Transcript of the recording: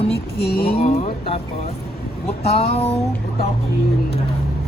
King. Oo, tapos Butaw. Butaw King.